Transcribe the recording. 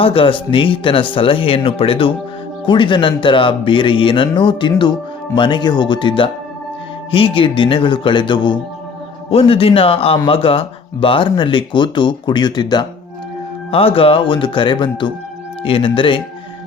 ಆಗ ಸ್ನೇಹಿತನ ಸಲಹೆಯನ್ನು ಪಡೆದು ಕುಡಿದ ನಂತರ ಬೇರೆ ಏನನ್ನೋ ತಿಂದು ಮನೆಗೆ ಹೋಗುತ್ತಿದ್ದ. ಹೀಗೆ ದಿನಗಳು ಕಳೆದವು. ಒಂದು ದಿನ ಆ ಮಗ ಬಾರ್ನಲ್ಲಿ ಕೂತು ಕುಡಿಯುತ್ತಿದ್ದ. ಆಗ ಒಂದು ಕರೆ ಬಂತು. ಏನೆಂದರೆ,